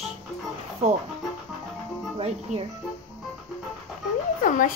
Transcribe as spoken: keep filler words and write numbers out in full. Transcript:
Four. Right here. Can we use a mushroom?